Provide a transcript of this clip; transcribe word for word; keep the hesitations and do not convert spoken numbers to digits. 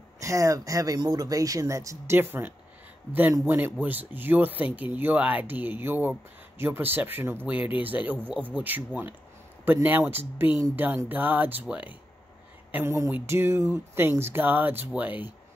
Have, have a motivation that's different than when it was your thinking, your idea, your, your perception of where it is, that of, of what you wanted. But now it's being done God's way. And when we do things God's way,